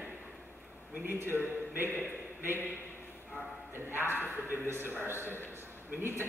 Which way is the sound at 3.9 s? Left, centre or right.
Right.